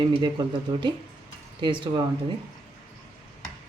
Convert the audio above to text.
ఇదే కొలతతోటి టేస్ట్ బాగుంటుంది.